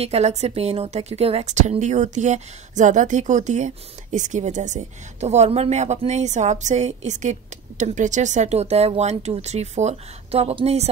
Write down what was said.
एक अलग से पेन होता है क्योंकि वैक्स ठंडी होती है, ज़्यादा थिक होती है, इसकी वजह से। तो वार्मर में आप अपने हिसाब से इसके टेम्परेचर सेट होता है 1 2 3 4, तो आप अपने हिसाब।